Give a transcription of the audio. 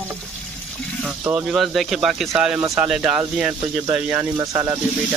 तो अभी बस देखिए बाकी सारे मसाले डाल दिए हैं। तो ये बिरयानी मसाला भी अभी।